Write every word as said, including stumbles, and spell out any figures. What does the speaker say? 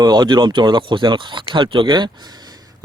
어지럼증으로 다 고생을 그렇게 할 적에.